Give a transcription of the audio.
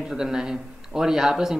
Enter करना है और यहाँ पर।